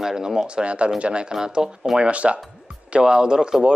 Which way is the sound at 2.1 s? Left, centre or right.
Right.